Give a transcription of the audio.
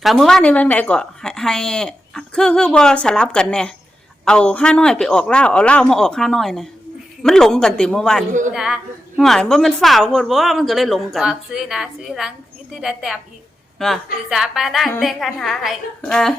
ค่ะ มื้อวานนี้ว่าจั่งใดก็ให้ คือบ่สลับกันแน่ เอาฮานอยไปออกลาว เอาลาวมาออกฮานอยแน่ มันหลงกันติมื้อวานนี้ จ้า หวาย บ่แม่นฟ้าวโพดบ่ มันก็เลยหลงกัน ออกซื้อหน้าซื้อหลัง ที่ได้แต้มอีก ว่า อุตส่าห์ป้านางแต่งคาถาให้ เออ